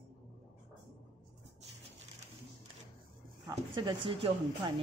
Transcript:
好，这个织就很快。